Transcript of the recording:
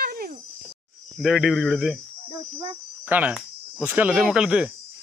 ଦେ, ଡିବ୍ରି ଗୁଟେ ଦେ। କାଣା? ଉସ୍କେଲେ ଦେ, ମକେଲେ ଦେ।